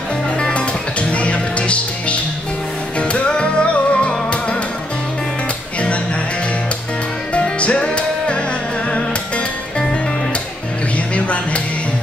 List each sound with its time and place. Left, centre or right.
0.4 s music: left
7.3 s music: left
11.1 s music: left